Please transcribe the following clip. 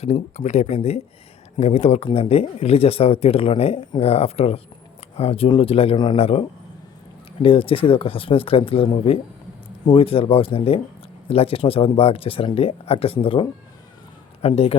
Complete అయిపోయింది. ఇంకా మిగతా వర్క్ ఉందండి. రిలీజ్ చేస్తారు థియేటర్లోనే ఇంకా ఆఫ్టర్ జూన్లో జూలైలో అన్నారు. అండ్ ఇది వచ్చేసి ఇది ఒక suspense crime thriller movie. Movie అయితే చాలా బాగా వచ్చిందండి. లైక్ చేసిన చాలా మంది బాగా యాక్ట్ చేశారండి యాక్టర్స్ అందరూ. అండ్ ఇక్కడ.